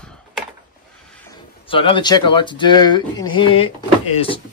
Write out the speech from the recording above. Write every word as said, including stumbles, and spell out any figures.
So another check I like to do in here is